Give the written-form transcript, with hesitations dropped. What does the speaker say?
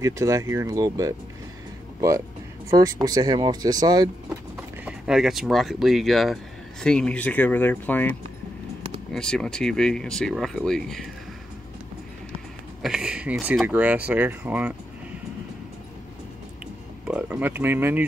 Get to that here in a little bit. But first, we'll set him off to the side. And I got some Rocket League theme music over there playing. You can see my TV, you can see Rocket League. You can see the grass there on it. But I'm at the main menu.